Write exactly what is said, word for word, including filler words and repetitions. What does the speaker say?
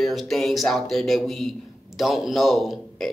There's things out there that we don't know.